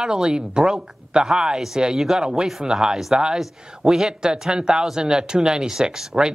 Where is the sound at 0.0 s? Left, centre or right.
Centre.